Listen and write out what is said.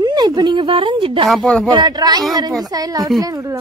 என்ன இப்போ நீங்க வரைஞ்சிட்டா? போதும் போதும். டிராயிங் வரைஞ்சு சைடுல அவுட்லைன் விடுற.